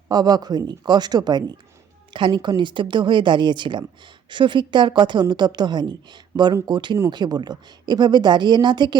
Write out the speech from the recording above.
অবাক হইনি, কষ্ট পাইনি। খানিকক্ষণ নিস্তব্ধ হয়ে দাঁড়িয়েছিলাম। শফিক তার কথা অনুতপ্ত হয়নি, বরং কঠিন মুখে বলল, এভাবে দাঁড়িয়ে না থেকে।